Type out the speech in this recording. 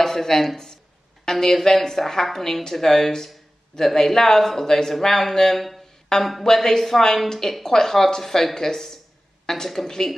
Events and the events that are happening to those that they love or those around them, where they find it quite hard to focus and to complete.